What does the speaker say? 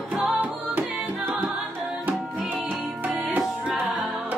Holding on underneath this shroud.